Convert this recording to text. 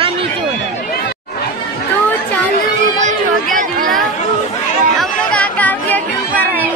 नीचे हो रहा है। तो चालू हो गया झूला। हम लोग आकाशिया के ऊपर है।